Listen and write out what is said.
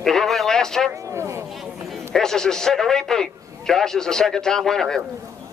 Did he win last year? This is a repeat. Josh is the second time winner here.